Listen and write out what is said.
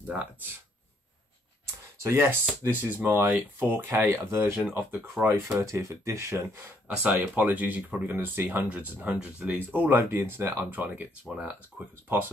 That. So yes, this is my 4K version of The Crow 30th edition. I say apologies, you're probably going to see hundreds and hundreds of these all over the internet. I'm trying to get this one out as quick as possible.